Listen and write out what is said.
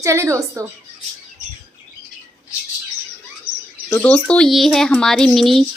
चले दोस्तों, तो दोस्तों ये है हमारी मिनी।